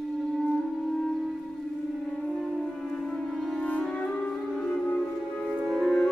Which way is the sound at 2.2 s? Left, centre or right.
Centre.